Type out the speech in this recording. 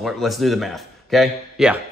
Let's do the math, okay? Yeah.